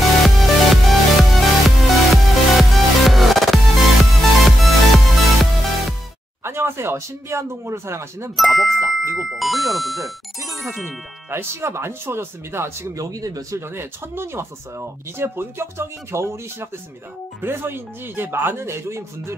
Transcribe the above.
안녕하세요. 신비한 동물을 사랑하시는 마법사 그리고 머글 여러분들, 삐둘기 사촌입니다. 날씨가 많이 추워졌습니다. 지금 여기는 며칠 전에 첫눈이 왔었어요. 이제 본격적인 겨울이 시작됐습니다. 그래서인지 이제 많은 애조인 분들이